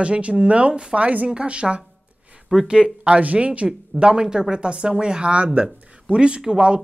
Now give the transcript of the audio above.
A gente não faz encaixar, porque a gente dá uma interpretação errada. Por isso que o